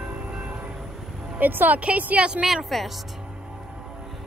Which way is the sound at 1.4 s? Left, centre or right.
Right.